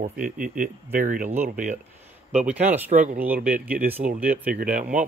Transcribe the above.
It varied a little bit. But we kind of struggled a little bit to get this little dip figured out. And what